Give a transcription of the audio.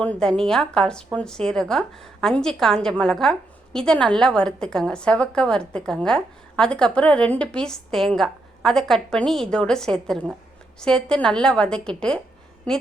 தனியா, 1/4 ஸ்பூன் சீரகம், 5 காஞ்ச மிளகாய். இதை நல்லா வறுத்துக்கங்க, செவக்க வறுத்துக்கங்க. அதுக்கப்புறம் 2 பீஸ் தேங்காய், அதை கட் பண்ணி இதோடு சேர்த்துருங்க. சேர்த்து நல்லா வதக்கிட்டு.